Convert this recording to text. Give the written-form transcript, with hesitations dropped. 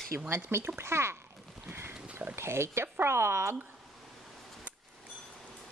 She wants me to play. So take the frog.